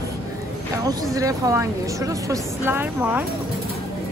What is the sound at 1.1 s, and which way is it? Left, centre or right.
A woman's voice, centre.